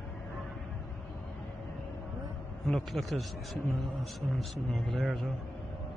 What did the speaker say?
And look, there's something over there as well.